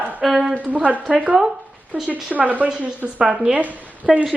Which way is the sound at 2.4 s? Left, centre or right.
Right.